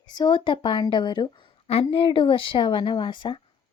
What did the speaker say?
ಸೋತ ಪಾಂಡವರು 12 ವರ್ಷ ವನವಾಸ.